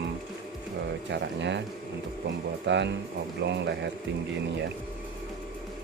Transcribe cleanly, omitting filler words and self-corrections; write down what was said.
Caranya untuk pembuatan oblong leher tinggi ini ya.